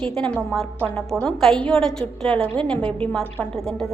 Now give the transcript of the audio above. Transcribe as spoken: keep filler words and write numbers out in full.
நம்ம மார்க் பண்ண போகிறோம். கையோட சுற்றளவு நம்ம எப்படி மார்க் பண்ணுறதுன்றது.